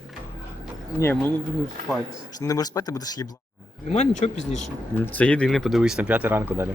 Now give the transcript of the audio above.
Ні, ми не будемо спати. Що не будеш спати, будеш їбла. Немає нічого пізніше. Це єдине, подивись на 5 ранку далі.